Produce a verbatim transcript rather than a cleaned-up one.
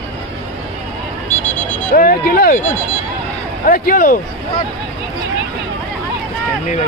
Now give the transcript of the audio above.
এ কি হলো? আরে কি হলো?